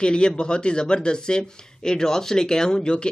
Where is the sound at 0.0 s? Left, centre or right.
Left.